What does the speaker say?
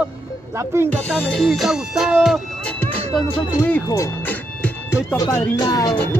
La pinga está metida y te ha gustado. Entonces no soy tu hijo, soy tu apadrinado.